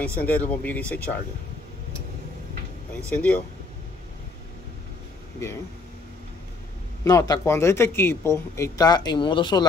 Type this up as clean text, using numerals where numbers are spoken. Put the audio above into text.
Encender el bombillo dice charger. Encendió. Bien. Nota, cuando este equipo está en modo solar,